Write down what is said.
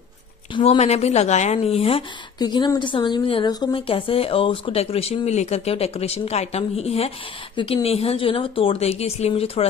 वो मैंने अभी लगाया नहीं है क्योंकि ना मुझे समझ में नहीं आ रहा उसको मैं कैसे उसको डेकोरेशन में लेकर के, डेकोरेशन का आइटम ही है, क्योंकि नेहल जो है ना वो तोड़ देगी, इसलिए मुझे थोड़ा।